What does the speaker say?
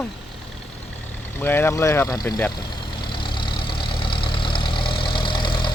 เมื่อยนำเลยครับมันเป็นแบบนี้